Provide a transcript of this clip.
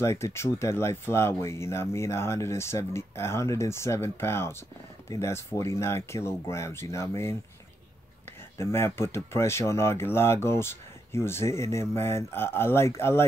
Like the truth at light flyweight, you know what I mean? 107 pounds. I think that's 49 kilograms, you know what I mean? The man put the pressure on Argilagos. He was hitting him, man. I like